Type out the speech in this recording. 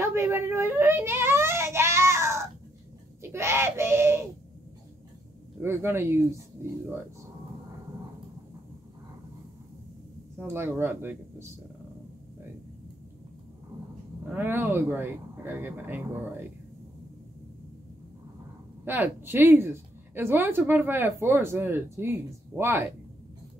Don't be running away from me now! No! To grab me! We're gonna use these rocks. Sounds like a rock they could just sit on. Hey. I don't look right. I gotta get the angle right. Ah, Jesus. It's way too much if I have force in here. Jeez. Why?